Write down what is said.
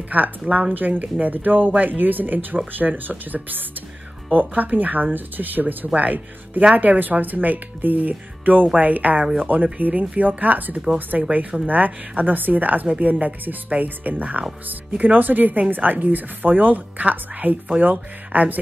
Cat lounging near the doorway, use an interruption such as a psst or clapping your hands to shoo it away. The idea is to obviously make the doorway area unappealing for your cat so they will stay away from there and they'll see that as maybe a negative space in the house. You can also do things like use foil. Cats hate foil, so